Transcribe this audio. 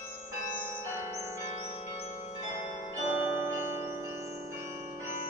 (no speech)